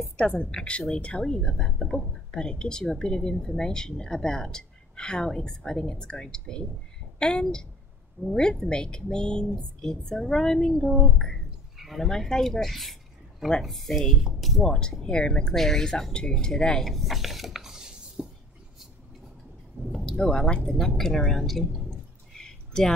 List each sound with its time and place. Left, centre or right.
0.5 s speech: centre
2.3 s a woman's voice: centre
14.6 s speech: centre
15.5 s speech: centre
16.9 s dishes: centre
19.9 s a sound: centre
20.2 s speech: centre
22.3 s a sound: centre